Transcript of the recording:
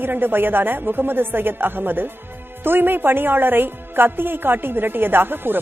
2 வயதான முகமது சையத் அகமது தூய்மை பணியாளரை கத்தியை காட்டி மிரட்டியதாக கூறப்படுகிறது.